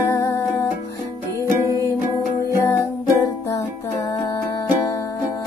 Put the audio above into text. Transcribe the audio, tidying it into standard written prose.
Dirimu yang bertahta.